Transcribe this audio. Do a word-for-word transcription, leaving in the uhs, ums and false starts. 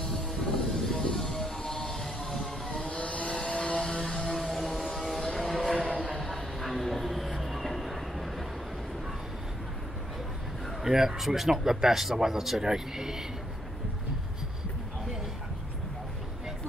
Yeah, so it's not the best of weather today.